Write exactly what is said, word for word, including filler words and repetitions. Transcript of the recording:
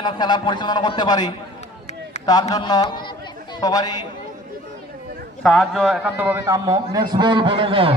খেলা পরিচালনা করতে পারি, তার জন্য সবারই সাহায্য একান্তভাবে কাম্য। নেক্সট বল বলে যাও।